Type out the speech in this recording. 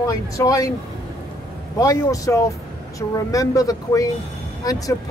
Find time by yourself to remember the Queen and to